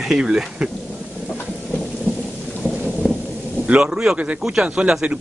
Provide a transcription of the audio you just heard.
Increíble. Los ruidos que se escuchan son las erupciones.